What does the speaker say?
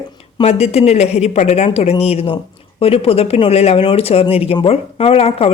മദ്യത്തിന്റെ ലഹരി പടരാൻ തുടങ്ങിയിരുന്നു. ഒരു പുതപ്പിനുള്ളിൽ അവനോട് ചേർന്നിരിക്കുമ്പോൾ അവൾ ആ.